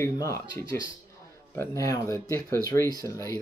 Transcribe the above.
Much. It just, but now the dippers recently,